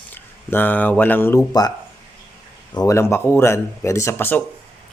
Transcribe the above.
Na walang lupa, o walang bakuran, pwede sa paso.